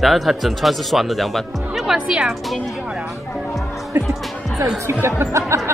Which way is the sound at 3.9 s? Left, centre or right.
Right.